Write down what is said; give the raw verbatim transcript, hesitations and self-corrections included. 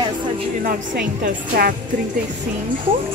Essa de novecentos tá trinta e cinco.